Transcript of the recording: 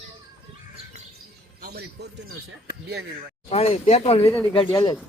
આ મારી ફોર્ચ્યુનર છે, બે વ્હીલ. પાણી પેટ્રોલ વિનાની ગાડી હાલે છે.